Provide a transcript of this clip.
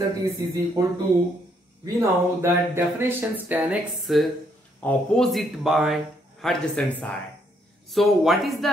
That is equal to, we know that definition tan x opposite by adjacent side. So what is the